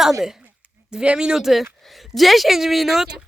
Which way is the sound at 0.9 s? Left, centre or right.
Centre.